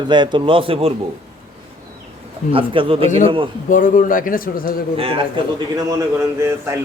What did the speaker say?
যায় তো লসে পড়বো। আজকে যদি কিনা বড় গরু না কিনে ছোট সাইজের গরু কেনা। আজকে যদি কিনা মনে করেন যে 4।